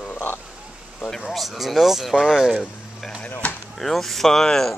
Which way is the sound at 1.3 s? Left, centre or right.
Centre.